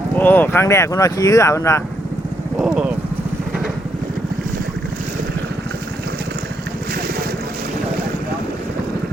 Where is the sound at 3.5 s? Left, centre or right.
Centre.